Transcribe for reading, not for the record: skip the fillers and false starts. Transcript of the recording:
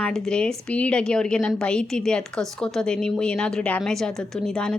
ಮಾಡಿದರೆ ಸ್ಪೀಡಾಗಿ ಅವ್ರಿಗೆ ನಾನು ಬೈತಿದ್ದೆ, ಅದು ಕಸ್ಕೋತದೆ, ನೀವು ಏನಾದರೂ ಡ್ಯಾಮೇಜ್ ಆದತ್ತು ನಿಧಾನಕ್ಕೆ.